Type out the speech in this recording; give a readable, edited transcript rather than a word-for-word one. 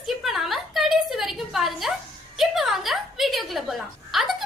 Skip பண்ணாம கடைசி வரைக்கும் பாருங்க. இப்போ வாங்க வீடியோக்குள்ள போலாம். அதுக்கு